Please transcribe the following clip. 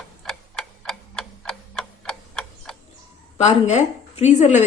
பாருங்க, ஃப்ரீசர்ல.